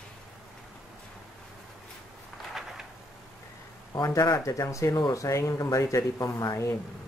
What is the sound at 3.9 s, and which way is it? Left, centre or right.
Speech, left.